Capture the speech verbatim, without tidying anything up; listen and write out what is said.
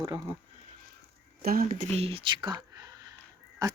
Дорого. Так, двічка. А.